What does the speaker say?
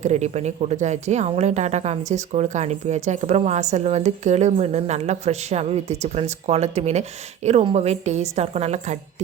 Ready பண்ணி கொடுத்தாச்சு. அவங்களையும் டாட்டா காமிச்சு ஸ்கூலுக்கு அனுப்பியாச்சு. அதுக்கப்புறம் வாசலில் வந்து கெழு மீன் நல்லா ஃப்ரெஷ்ஷாகவே விற்றுச்சு ஃப்ரெண்ட்ஸ். குளத்து மீன் ரொம்பவே டேஸ்ட்டாக இருக்கும். நல்லா கட்டி.